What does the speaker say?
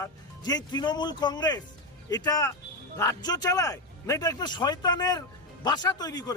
যে তৃণমূল কংগ্রেস এটা রাজ্য চালায় না, এটা একটা শয়তানের বাসা তৈরি করে।